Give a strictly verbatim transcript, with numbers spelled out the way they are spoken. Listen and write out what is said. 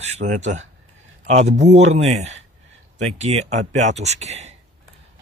Что это отборные такие опятушки.